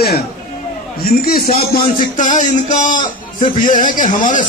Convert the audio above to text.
हैं। इनकी साफ मानसिकता है, इनका सिर्फ ये है कि हमारे।